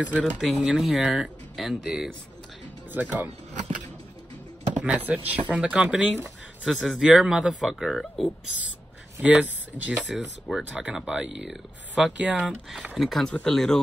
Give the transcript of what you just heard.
This little thing in here and this. It's like a message from the company. So it says, dear motherfucker, oops. Yes, Jesus, we're talking about you. Fuck yeah. And it comes with a little